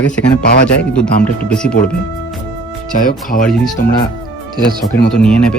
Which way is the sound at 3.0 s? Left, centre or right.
Left.